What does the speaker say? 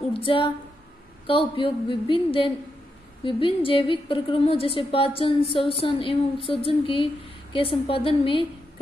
ऊर्जा का उपयोग विभिन्न जैविक प्रक्रमों जैसे पाचन, श्वसन एवं उत्सर्जन के संपादन में।